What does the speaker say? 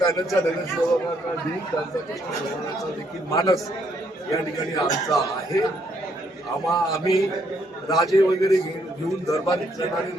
पॅनलच्या नगरसेवकांना घेऊन त्यांचा प्रश्न सोडवण्याचा देखील मानस या ठिकाणी आमचा आहे. आम्ही राजे वगैरे घेऊन दरबार करणारे.